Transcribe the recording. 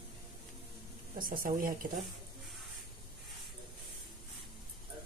بس هسويها كده.